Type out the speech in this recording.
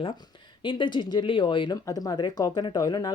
இந்த ஜிஞ்சர்லி ஆயிலும் அது மாதிரி கோகோனட் ஆயிலும்.